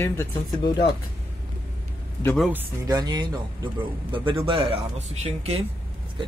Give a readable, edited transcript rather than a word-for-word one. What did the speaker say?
Teď jsem si byl dát dobrou snídani, no dobrou, bebe dobré ráno sušenky. Dneska je